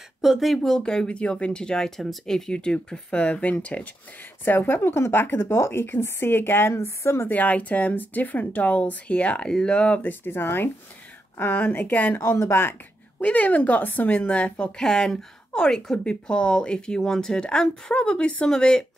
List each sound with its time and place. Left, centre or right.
0.2 s speech: centre
0.8 s speech: left
4.5 s speech: left
6.7 s speech: left
7.2 s speech: left
10.0 s a woman's voice: left
11.6 s speech: left
13.2 s speech: left
14.8 s speech: centre